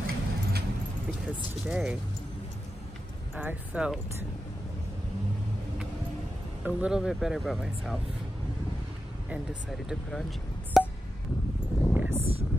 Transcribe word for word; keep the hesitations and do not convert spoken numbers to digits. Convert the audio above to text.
Because today I felt a little bit better about myself and decided to put on jeans. Yes.